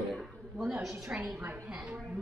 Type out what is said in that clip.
Well, no, she's trying to eat my pen.